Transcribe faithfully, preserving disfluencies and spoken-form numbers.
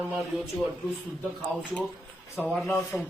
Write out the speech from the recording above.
રહ્યો છો, આટલું શુદ્ધ ખાઓ છો, સવારના.